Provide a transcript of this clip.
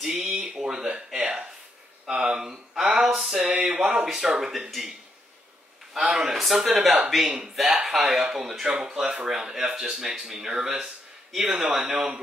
D or the F. I'll say, why don't we start with the D? I don't know, something about being that high up on the treble clef around F just makes me nervous. Even though I know I'm